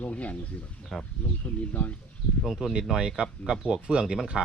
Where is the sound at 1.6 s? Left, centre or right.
Left.